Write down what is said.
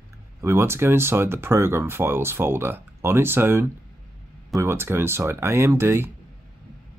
And we want to go inside the program files folder on its own. We want to go inside AMD.